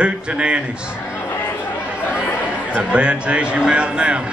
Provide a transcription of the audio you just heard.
Hootenannies. Got a bad taste in your mouth now.